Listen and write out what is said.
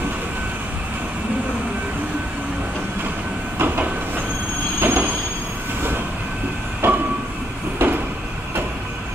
(no speech)